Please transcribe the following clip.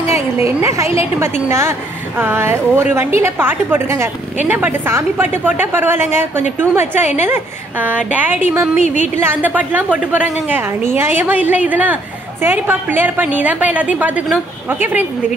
இதில் என்ன ஹைலைட்டுன்னு பார்த்தீங்கன்னா, ஒரு வண்டியில் பாட்டு போட்டிருக்காங்க. என்ன பாட்டு? சாமி பாட்டு போட்டால் பரவாயில்லைங்க, கொஞ்சம் டூ மச்சா என்னது டேடி மம்மி வீட்டில் அந்த பாட்டுலாம் போட்டு போகிறாங்கங்க. அநியாயமாக இல்லை இதெல்லாம். சரிப்பா பிள்ளையார்ப்பா, நீ தான்ப்பா எல்லாத்தையும் பார்த்துக்கணும். ஓகே ஃப்ரெண்ட்ஸ், இந்த